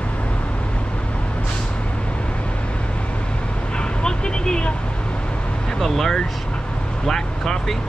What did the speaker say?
What can I get you? I have a large black coffee.